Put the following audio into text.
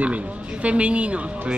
Femenino.